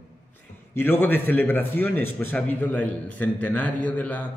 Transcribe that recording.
Y luego de celebraciones, pues ha habido el centenario de la